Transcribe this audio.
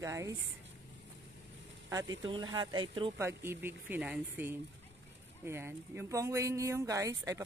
Guys. At itong lahat ay through Pag-ibig Financing. Ayan. Yung pong way ngayon guys ay